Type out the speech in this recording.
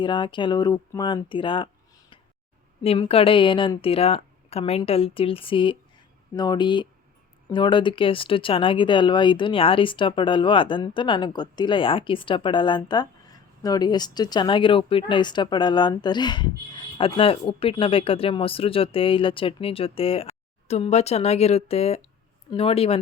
ಕೆಲವರು ಉಪ್ಮಾ ಅಂತೀರ. ನಿಮ್ಮ ಕಡೆ ಏನಂತೀರ ಕಮೆಂಟಲ್ಲಿ ತಿಳಿಸಿ. ನೋಡಿ, ನೋಡೋದಕ್ಕೆ ಎಷ್ಟು ಚೆನ್ನಾಗಿದೆ ಅಲ್ವಾ? ಇದನ್ನು ಯಾರು ಇಷ್ಟಪಡಲ್ವೋ ಅದಂತೂ ನನಗೆ ಗೊತ್ತಿಲ್ಲ ಯಾಕೆ ಇಷ್ಟಪಡಲ್ಲ ಅಂತ. ನೋಡಿ, ಎಷ್ಟು ಚೆನ್ನಾಗಿರೋ ಉಪ್ಪಿಟ್ಟನ್ನ ಇಷ್ಟಪಡಲ್ಲ ಅಂತಾರೆ. ಅದನ್ನ ಉಪ್ಪಿಟ್ಟನ್ನ ಬೇಕಾದರೆ ಮೊಸರು ಜೊತೆ ಇಲ್ಲ ಚಟ್ನಿ ಜೊತೆ ತುಂಬ ಚೆನ್ನಾಗಿರುತ್ತೆ. ನೋಡಿ. ಒಂದು.